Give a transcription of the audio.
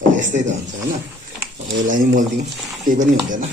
अब यस्तै त हुन्छ हैन। अब यसलाई नि मोलिदिउँ, केही पनि हुँदैन।